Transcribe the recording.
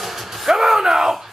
Come on now.